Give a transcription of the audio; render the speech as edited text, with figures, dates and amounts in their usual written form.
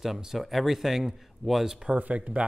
So everything was perfect back.